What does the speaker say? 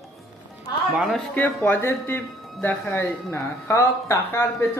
মানুষকে পজিটিভ দেখায় না, সব টাকার পেছনে।